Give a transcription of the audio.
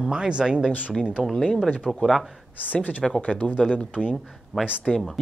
Mais ainda a insulina. Então lembra de procurar, sempre que tiver qualquer dúvida, Leandro Twin mais tema.